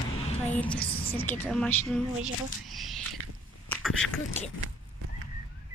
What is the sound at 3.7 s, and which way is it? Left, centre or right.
Speech, centre.